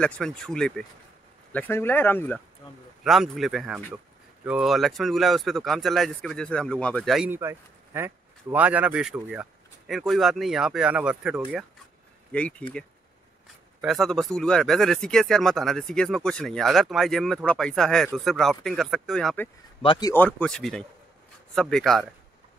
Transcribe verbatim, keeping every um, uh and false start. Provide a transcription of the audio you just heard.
लक्ष्मण झूले पे, लक्ष्मण झूला है राम झूला, राम झूले पे हैं हम लोग। जो लक्ष्मण झूला है उस पर तो काम चल रहा है, जिसकी वजह से हम लोग वहाँ पर जा ही नहीं पाए हैं, तो वहाँ जाना वेस्ट हो गया। लेकिन कोई बात नहीं, यहाँ पे आना वर्थ it हो गया, यही ठीक है, पैसा तो वसूल हुआ है। वैसे ऋषिकेश यार मत आना, ऋषिकेश में कुछ नहीं है। अगर तुम्हारी जेब में थोड़ा पैसा है तो सिर्फ राफ्टिंग कर सकते हो यहाँ पे, बाकी और कुछ भी नहीं, सब बेकार है।